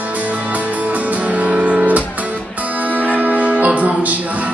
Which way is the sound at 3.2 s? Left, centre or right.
Right.